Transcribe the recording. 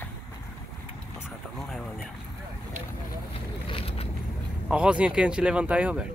Nossa, tá no réu ali. Ó a Rosinha querendo te levantar aí, Roberto.